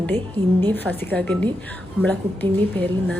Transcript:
ഇന്ത്യയും ഫസിക്കാക്കിന്റെയും നമ്മളെ കുട്ടീന്റെയും പേരിൽ.